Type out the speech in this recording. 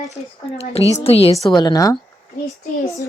క్రీస్తు యేసు వలన. క్రీస్తు యేసు.